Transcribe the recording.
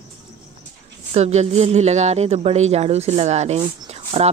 तो अब जल्दी जल्दी लगा रहे हैं, तो बड़े ही झाड़ू से लगा रहे हैं। और आप।